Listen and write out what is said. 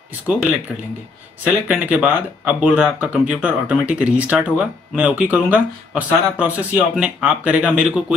इसको सेलेक्ट कर लेंगे। सेलेक्ट करने के बाद अब बोल रहा है आपका computer automatic restart होगा। मैं ओके करूंगा और सारा प्रोसेस ये अपने आप करेगा, मेरे को कोई।